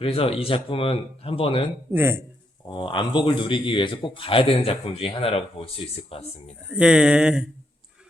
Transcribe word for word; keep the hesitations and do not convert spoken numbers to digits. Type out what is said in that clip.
그래서 이 작품은 한 번은 네. 어, 안복을 누리기 위해서 꼭 봐야 되는 작품 중에 하나라고 볼 수 있을 것 같습니다. 예.